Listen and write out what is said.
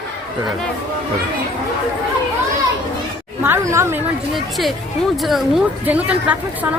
મારું નામ મેમણ જુનેદ છે. હું જૈનુતન પ્રાથમિક શાળા.